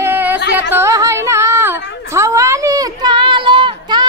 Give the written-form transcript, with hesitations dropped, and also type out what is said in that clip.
सेतो होइन छवाली कालो।